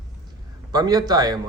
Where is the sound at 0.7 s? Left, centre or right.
Centre.